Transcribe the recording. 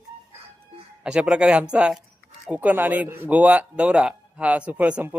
अशा प्रकारे आमचा कोकण आणि गोवा दौरा हा सुफळ संपूर्ण.